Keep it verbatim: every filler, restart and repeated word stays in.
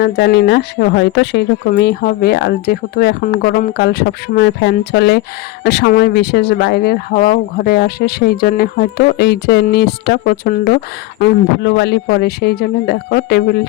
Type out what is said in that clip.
জানি না, সে হয়তো সেই রকমই হবে। আর যেহেতু এখন গরমকাল, সবসময় ফ্যান চলে, সময় বিশেষ বাইরের হাওয়াও ঘরে আসে, সেই জন্যে হয়তো এই যে নিচটা প্রচণ্ড ধুলোবালি পড়ে। সেই জন্য দেখো টেবিল।